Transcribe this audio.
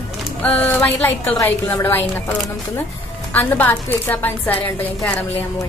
ഭയങ്കര light colour ആയിരിക്കും നമ്മുടെ വൈനിന്. അപ്പൊ അതുകൊണ്ട് നമുക്കൊന്ന് അന്ന് ബാക്കി വെച്ച പഞ്ചസാര ഉണ്ടോ ഞാൻ കാരമൽ ചെയ്യാൻ പോകുന്നത്.